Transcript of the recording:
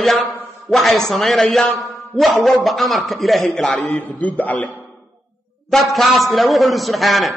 Waxay samaynayaan wax walba amarka Ilaahay ilaaliyay, xuduudda Alleh. Dadkaas Ilaah wuxuu yidhi subxaana.